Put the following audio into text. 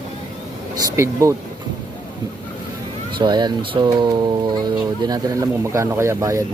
Speedboat. So ayan, so di natin alam kung magkano kaya bayad.